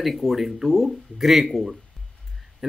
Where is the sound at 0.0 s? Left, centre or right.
Centre.